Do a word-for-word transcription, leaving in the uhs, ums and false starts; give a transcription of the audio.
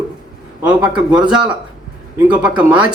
ఒక పక్క గురజాల, ఇంకో పక్క మాచి.